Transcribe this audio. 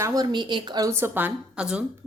त्यावर मी एक अळूचं पान अजून.